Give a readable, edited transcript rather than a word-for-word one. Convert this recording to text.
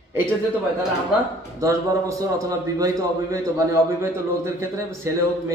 এইটা যেতে পারে। তাহলে আমরা 10-12 বছর অথবা বিবাহিত অবিবাহিত, মানে অবিবাহিত লোকদের ক্ষেত্রে ছেলে হোক মেয়ে।